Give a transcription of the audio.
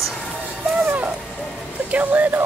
Mama, look how little.